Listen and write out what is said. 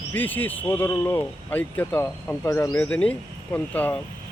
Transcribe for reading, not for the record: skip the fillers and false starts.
BC సోదరుల్లో ఐక్యత అంతగా లేదని, కొంత.